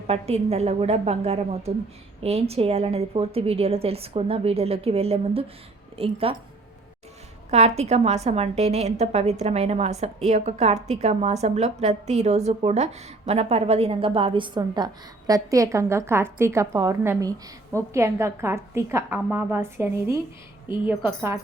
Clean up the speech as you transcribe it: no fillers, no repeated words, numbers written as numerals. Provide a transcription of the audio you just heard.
పట్టిందల్లా కూడా బంగారం అవుతుంది. ఏం చేయాలనేది పూర్తి వీడియోలో తెలుసుకుందాం. వీడియోలోకి వెళ్ళే ముందు ఇంకా కార్తీక మాసం అంటేనే ఎంత పవిత్రమైన మాసం. ఈ యొక్క కార్తీక మాసంలో ప్రతిరోజు కూడా మన పర్వదినంగా భావిస్తుంటాం. ప్రత్యేకంగా కార్తీక పౌర్ణమి, ముఖ్యంగా కార్తీక అమావాస్య అనేది ఈ యొక్క.